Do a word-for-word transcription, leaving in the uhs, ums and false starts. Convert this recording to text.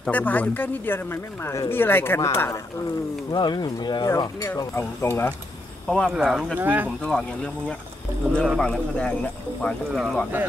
แต่ผาอยู่ใกล้นิดเดียวทำไมไม่มา มีอะไรกันหรือเปล่าเนี่ยเออ เมื่อไม่มีอะไรหรอก เนี่ย เอาตรงนะ เพราะว่าผามันจะคุยกับผมตลอดไงเรื่องพวกเนี้ยคือเรื่องระหว่างนักแสดงเนี่ยผาจะคุยตลอด